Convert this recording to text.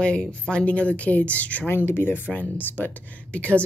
Finding other kids, trying to be their friends, but because